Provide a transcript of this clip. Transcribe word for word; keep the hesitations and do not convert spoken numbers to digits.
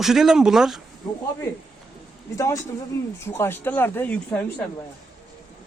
Kuşu değil mi bunlar? Yok abi. Biz daha açtığımızda zaten şu kaçtılar da yükselmişler bayağı.